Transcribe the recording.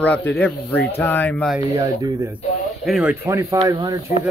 Interrupted every time I do this. Anyway, 2500, 2000.